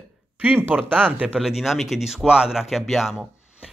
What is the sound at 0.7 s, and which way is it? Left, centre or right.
Speech, right.